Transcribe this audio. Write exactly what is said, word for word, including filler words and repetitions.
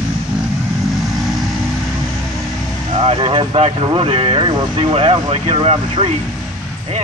All right, they're heading back to the wood area. We'll see what happens when they get around the tree.